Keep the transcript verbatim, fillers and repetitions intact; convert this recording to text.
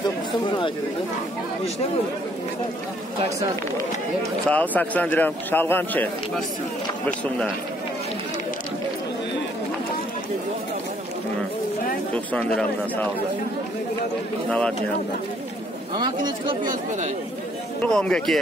Sağ sakson dirham. Şalg'amchi? Bir so'mdan. to'qson dirhamdan sağ navad dirhamdan. Amaki necha kilo piyoz beray? G'omga.